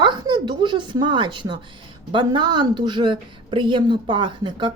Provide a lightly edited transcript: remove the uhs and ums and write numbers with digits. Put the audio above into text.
Пахне дуже смачно. Банан дуже приємно пахне.